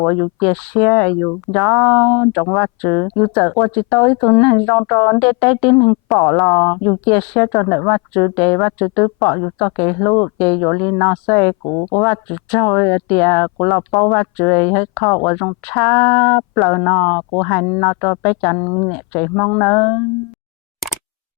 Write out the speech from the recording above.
Uas yus cia siab yus nco ntsoov Vajtswv, yus txawm ua tsis tau ib tug neeg zoo rau ntiaj teb tib neeg pom los yus cia siab rau ntawm Vajtswv ces Vajtswv twb pom yus txoj kev hlub. Ces yuav li no xwb, kuv ua Vajtswv tsaug tias kuv los paub Vajtswv yog ib qho uas zoo tshaj plaws no. Kuv hais li no rau peb cov niam tsev Hmoob nawb.